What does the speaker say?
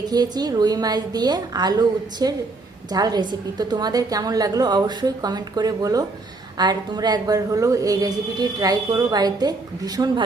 দেখিয়েছি রুই মাছ দিয়ে আলু উচ্ছের ঝাল রেসিপি। তো তোমাদের কেমন লাগলো অবশ্যই কমেন্ট করে বলো। আর তোমরা একবার হলেও এই রেসিপিটি ট্রাই করো বাড়িতে, ভীষণ ভালো।